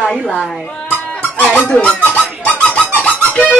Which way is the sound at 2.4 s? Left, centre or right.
Left.